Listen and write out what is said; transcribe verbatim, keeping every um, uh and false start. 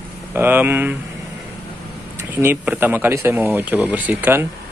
Um, ini pertama kali saya mau coba bersihkan.